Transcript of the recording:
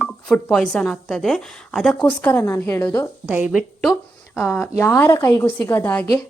Food poison ಆಗ್ತದೆ. ಅದಕ್ಕೋಸ್ಕರ ನಾನು ಹೇಳೋದು, ದಯವಿಟ್ಟು ಯಾರ ಕೈಗೂ ಸಿಗದ ಹಾಗೆ.